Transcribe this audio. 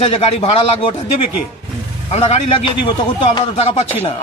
যে গাড়ি ভাড়া লাগবে ওটা দেবে কে? আমরা গাড়ি লাগিয়ে দিব, তখন তো আমরা তো টাকা পাচ্ছি না।